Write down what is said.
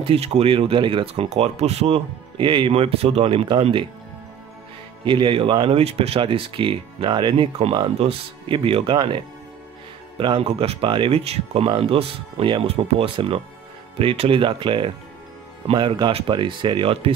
Antić, kurir u Deligradskom korpusu, je imao pseudonim Gandhi. Ilija Jovanović, pešadijski narednik, komandos, je bio Gane. Branko Gašparević, komandos, o njemu smo posebno pričali, dakle, major Gašpar iz serije Otpis.